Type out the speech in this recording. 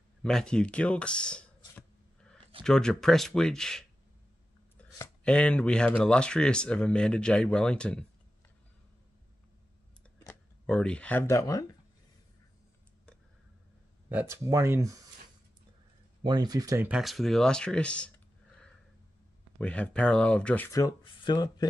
Matthew Gilkes, Georgia Prestwidge, and we have an illustrious of Amanda Jade Wellington. Already have that one. That's one in 15 packs for the illustrious. We have parallel of Josh Philippe.